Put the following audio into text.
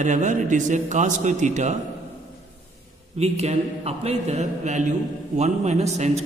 Wherever it is a cos square theta, we can apply the value 1 minus sin.